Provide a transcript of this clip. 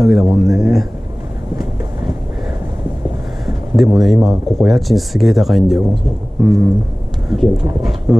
わけだもんね。でもね、今ここ家賃すげえ高いんだよ。うん。池袋。